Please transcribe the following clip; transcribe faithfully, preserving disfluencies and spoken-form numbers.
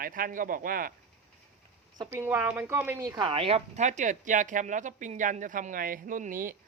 ายท่านก็บอกว่า สปริงวาล์วมันก็ไม่มีขายครับ ถ้าเจิดเกียร์แคมแล้วสปริงยันจะทำไงรุ่นนี้